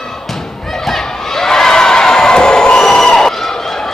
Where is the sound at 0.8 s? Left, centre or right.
Centre.